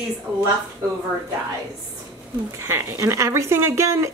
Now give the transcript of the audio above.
These leftover dies. Okay, and everything again